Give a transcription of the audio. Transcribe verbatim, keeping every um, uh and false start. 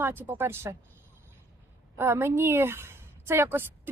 По-перше, е, мені це якось.